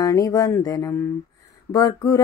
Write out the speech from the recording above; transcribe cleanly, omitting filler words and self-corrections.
వందనం.